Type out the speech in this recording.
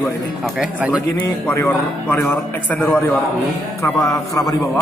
Dua ini. Satu Oke, lanjut. Lagi ini Warrior, Warrior Extender Warrior. Kenapa dibawa?